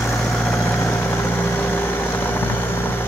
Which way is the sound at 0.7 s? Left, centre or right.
Left.